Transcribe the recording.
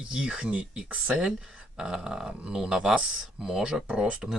Їхній XL ну, на вас може просто не.